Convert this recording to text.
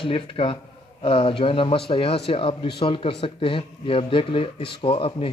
Lift का जो है ना मसला यहाँ से आप रिसॉल्व कर सकते हैं। ये आप देख ले, इसको अपने।